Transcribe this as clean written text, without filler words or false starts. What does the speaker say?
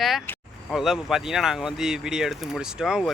அவ்வளோதான். இப்போ பார்த்தீங்கன்னா நாங்கள் வந்து வீடியோ எடுத்து முடிச்சிட்டோம்.